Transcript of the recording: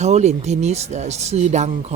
เขาเล่นเทนนิสชื่อดัง